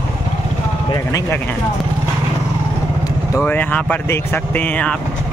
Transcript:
Break नहीं लगे हैं। तो यहाँ पर देख सकते हैं आप।